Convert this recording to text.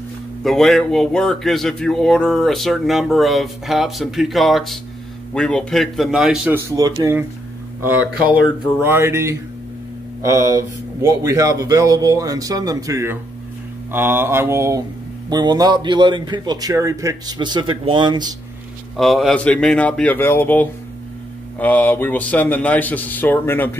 The way it will work is if you order a certain number of Haps and peacocks, we will pick the nicest looking colored variety of what we have available and send them to you. We will not be letting people cherry pick specific ones as they may not be available. We will send the nicest assortment of